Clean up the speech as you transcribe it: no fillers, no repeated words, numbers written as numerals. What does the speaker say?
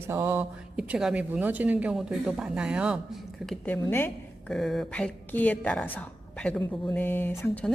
입체감이 무너지는 경우들도 많아요. 그렇기 때문에 그 밝기에 따라서 밝은 부분의 상처는